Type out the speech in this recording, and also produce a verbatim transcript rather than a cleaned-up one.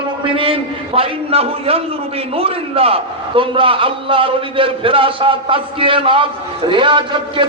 মুমিনিন ফাইন্নাহু ইয়ানজুরু বিনুরিল্লাহ। তোমরা আল্লাহর ওলিদের ফেরাসাত, তাজকিয়ে নফস, রিয়াজতকে।